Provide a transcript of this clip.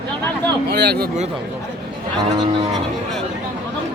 একবার বলে থাকো।